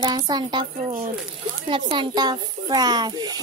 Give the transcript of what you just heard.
रहे हैं संता फ्रूट, मतलब संता फ्रेश।